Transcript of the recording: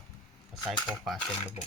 ซ้ายคอขวาเต็มระบบ